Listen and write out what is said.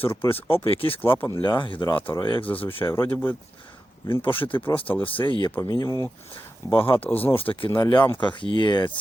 Сюрприз, оп, якийсь клапан для гідратора, як зазвичай. Вроді би він пошитий просто, але все є по мінімуму. Багато, знову ж таки, на лямках є.